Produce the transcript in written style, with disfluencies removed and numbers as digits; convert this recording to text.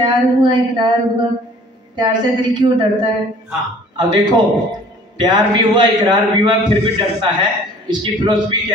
प्यार हुआ इकरार हुआ, प्यार से दिल क्यों डरता है। हाँ, अब देखो, प्यार भी हुआ इकरार भी हुआ, फिर भी डरता है। इसकी फिलोसफी क्या?